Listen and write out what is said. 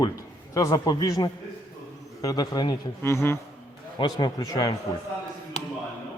Пульт. Це запобіжник, предохранитель. Ось ми включаємо пульт.